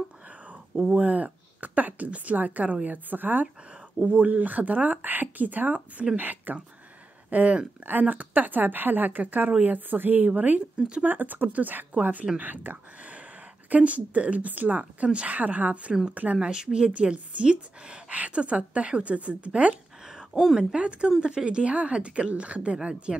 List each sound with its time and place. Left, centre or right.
0.9 s speech: right
4.0 s speech: right
7.2 s speech: right
13.7 s a woman's voice: right
20.3 s a woman's voice: centre
20.7 s a woman's voice: right